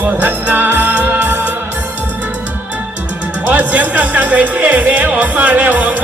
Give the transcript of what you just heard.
ทนา ขอเสียงดังๆ ให้เจ้แน่ ออกมาแล้ว ออกม